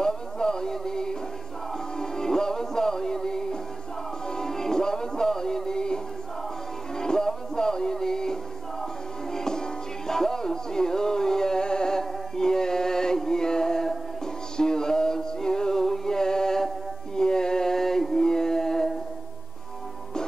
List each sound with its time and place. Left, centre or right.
0.0 s music: centre
7.0 s music: centre